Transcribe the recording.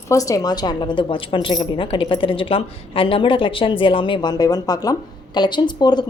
First டைமாக சேனலை வந்து வாட்ச் பண்ணுறீங்க அப்படின்னா கண்டிப்பாக தெரிஞ்சுக்கலாம். அண்ட் நம்மளோட கலெக்ஷன்ஸ் எல்லாமே one by one பார்க்கலாம். கலெக்ஷன்ஸ் போகிறதுக்கு.